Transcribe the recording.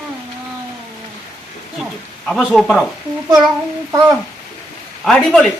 അപ്പൊ സൂപ്പറാവും, അടിപൊളി.